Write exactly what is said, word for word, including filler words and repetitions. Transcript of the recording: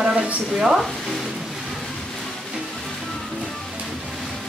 바라봐 주시고요.